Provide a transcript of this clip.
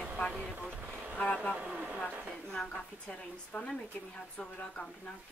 Եղբայրները, որ Ղարաբաղում մարդ է, նրանք օֆիցեր էին սպանել, մեկ է մի հատ սովորական։